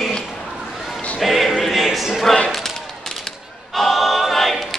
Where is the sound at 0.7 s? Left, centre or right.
Centre.